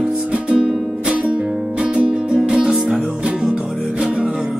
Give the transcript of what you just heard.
Оставил только.